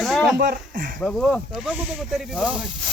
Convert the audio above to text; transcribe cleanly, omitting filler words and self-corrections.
कंबर. बघू. बघू बघू, तरी बी बघू.